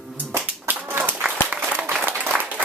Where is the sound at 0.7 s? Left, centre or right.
Right.